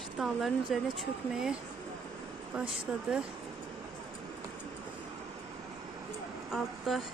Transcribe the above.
Dağların üzerine çökmeye başladı. Altta.